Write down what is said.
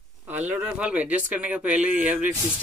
Unloader valve adjust करने का पहले air brake system.